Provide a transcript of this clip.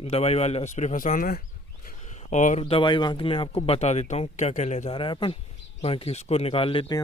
दवाई वाला स्प्रे फंसाना है। और दवाई बाकी मैं आपको बता देता हूँ क्या क्या ले जा रहा है अपन, बाकी उसको निकाल लेते हैं।